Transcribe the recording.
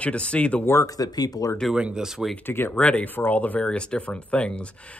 You to see the work that people are doing this week to get ready for all the various different things.